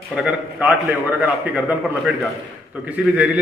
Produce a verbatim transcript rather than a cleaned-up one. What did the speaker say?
पर अगर काट ले और अगर आपकी गर्दन पर लपेट जाए तो किसी भी जहरीले।